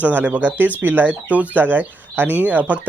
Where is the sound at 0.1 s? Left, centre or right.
Right.